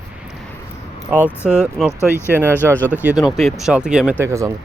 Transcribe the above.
6.2 enerji harcadık. 7.76 GMT kazandık.